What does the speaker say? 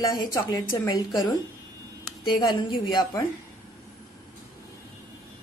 आहे चॉकलेटचं मेल्ट करून ते घालून घेऊया आपण.